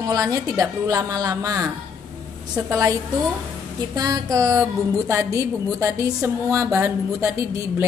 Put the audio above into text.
Pengolahannya tidak perlu lama-lama. Setelah itu kita ke bumbu tadi. Bumbu tadi, semua bahan bumbu tadi di blender.